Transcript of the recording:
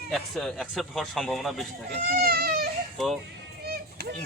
Accept হওয়ার সম্ভাবনা বেশি থাকে। তো।